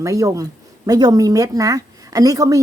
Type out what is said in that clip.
มะยมมะยมมีเม็ดนะ อันนี้เขามี